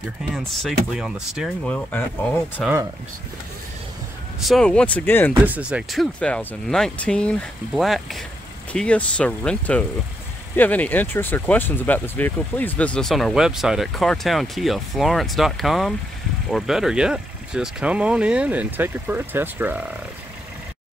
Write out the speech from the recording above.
Your hands safely on the steering wheel at all times. So once again, this is a 2019 black Kia Sorento. If you have any interest or questions about this vehicle, please visit us on our website at cartownkiaflorence.com, or better yet, just come on in and take it for a test drive.